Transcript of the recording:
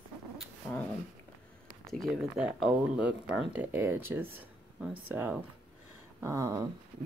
To give it that old look, burnt the edges myself.